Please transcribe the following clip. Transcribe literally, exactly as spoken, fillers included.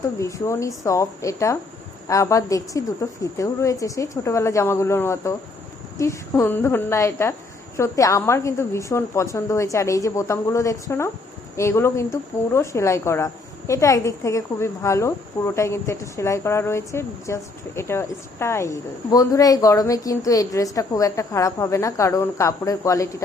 তো ভীষণই সফট এটা। আবার দেখছি দুটো ফিতেও রয়েছে, সেই ছোটবেলা জামাগুলোর মতো। কি সুন্দর না এটা, সত্যি আমার কিন্তু ভীষণ পছন্দ হয়েছে। আর এই যে বোতামগুলো দেখছো না, এগুলো কিন্তু পুরো সেলাই করা। এটা একদিক থেকে খুবই ভালো, পুরোটাই কিন্তু এটা সেলাই করা রয়েছে, জাস্ট এটা স্টাইল। বন্ধুরা, এই গরমে কিন্তু এই ড্রেসটা খুব একটা খারাপ হবে না, কারণ কাপড়ের কোয়ালিটিটা।